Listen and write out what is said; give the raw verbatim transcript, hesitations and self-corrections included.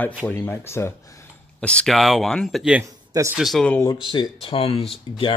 Hopefully he makes a, a scale one. But yeah, that's just a little look-see at Tom's garage.